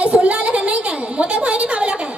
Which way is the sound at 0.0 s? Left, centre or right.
Right.